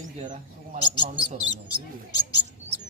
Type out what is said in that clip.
Jarah aku malah nonton.